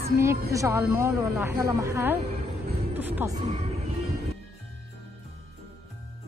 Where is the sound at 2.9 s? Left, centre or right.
Centre.